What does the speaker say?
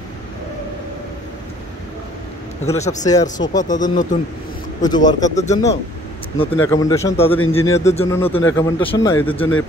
এগুলো সব chair sofa, তাদের নতুন ওই যে ওয়ার্কারদের জন্য নতুন অ্যাকোমোডেশন, তাদের ইঞ্জিনিয়ারদের জন্য নতুন অ্যাকোমোডেশন না, এদের জন্য এই।